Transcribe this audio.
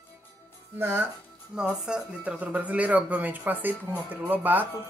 Na nossa literatura brasileira, obviamente, passei por Monteiro Lobato.